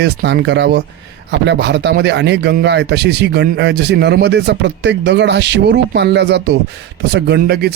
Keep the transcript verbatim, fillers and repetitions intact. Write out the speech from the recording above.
स्नान करावं. आपल्या भारतामध्ये अनेक गंगा आहेत, तशीच ही गंड जशी नर्मदेचा प्रत्येक दगड हा शिवरूप मानला जातो, तसं गंडकीचा.